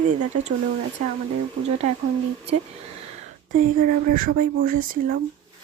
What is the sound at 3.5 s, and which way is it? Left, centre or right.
Speech, right.